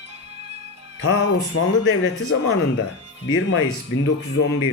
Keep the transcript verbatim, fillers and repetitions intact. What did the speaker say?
Ta Osmanlı Devleti zamanında bir Mayıs bin dokuz yüz on bir.